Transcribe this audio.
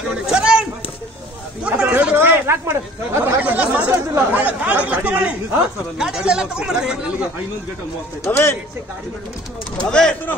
Lock ಮಾಡು.